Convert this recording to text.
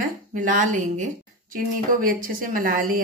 मिला लेंगे। चीनी को भी अच्छे से मिला लिया।